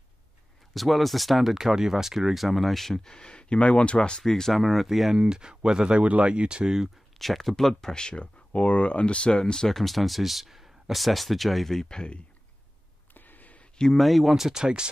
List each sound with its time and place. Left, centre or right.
0.7 s speech: centre; by 4.2 s left
4.2 s speech: centre
5.2 s speech: right
6.0 s speech: right
7.2 s speech: centre
7.8 s speech: centre
8.2 s speech: left; by 9.7 s centre
9.7 s speech: centre
11.9 s speech: centre
13.1 s a sound: left
13.9 s speech: centre; by 14.9 s right